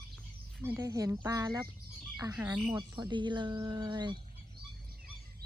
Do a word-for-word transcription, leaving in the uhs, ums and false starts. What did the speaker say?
ไม่ได้เห็นปลาแล้วอาหารหมดพอดีเลย